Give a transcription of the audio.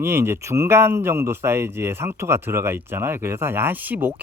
이제 중간 정도 사이즈의 상토가 들어가 있잖아요. 그래서 한 15